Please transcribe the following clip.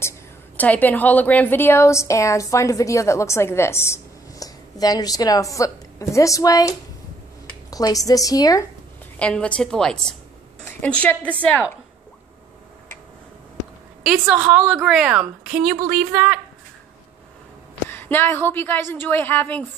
Type in hologram videos and find a video that looks like this. Then you're just gonna flip this way, place this here, and let's hit the lights. And check this out. It's a hologram! Can you believe that? Now I hope you guys enjoy having